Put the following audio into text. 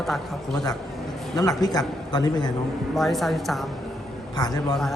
ตักครับ ผมมาจากน้ำหนักพิกัดตอนนี้เป็นไงน้อง 133 ผ่านเรียบร้อยแล้ว